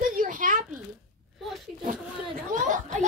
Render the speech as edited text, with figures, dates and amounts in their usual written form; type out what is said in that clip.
Because you're happy. Well, she doesn't want to die. Well,